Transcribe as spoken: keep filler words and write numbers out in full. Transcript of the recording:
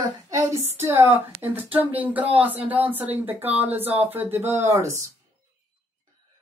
every stir in the trembling grass and answering the calls of the birds.